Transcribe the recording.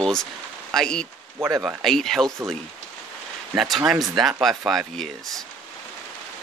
I eat whatever. I eat healthily. Now times that by 5 years.